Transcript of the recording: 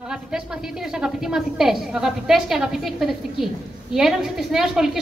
Αγαπητές μαθήτριες, αγαπητοί μαθητές, αγαπητές και αγαπητοί εκπαιδευτικοί, η έναρξη της νέας σχολικής